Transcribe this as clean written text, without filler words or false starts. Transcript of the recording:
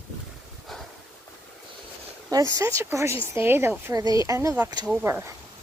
But it's such a gorgeous day though for the end of October.